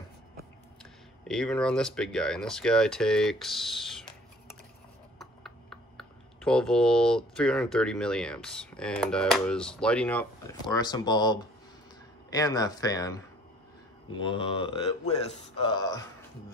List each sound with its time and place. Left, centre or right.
1.2 s speech: centre
5.2 s speech: centre